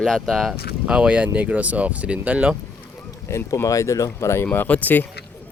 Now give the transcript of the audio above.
Plata, Cauayan, Negros Occidental, no? And po mga idol, oh, maraming mga kotse.